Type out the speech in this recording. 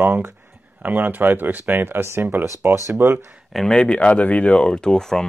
Wrong. I'm gonna try to explain it as simple as possible and maybe add a video or two from